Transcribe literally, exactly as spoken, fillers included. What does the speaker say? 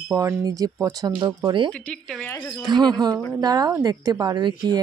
বর নিজে পছন্দ করে। তুই ঠিক টাইমে আইসিস। তো দাঁড়াও, দেখতে পারবে কি।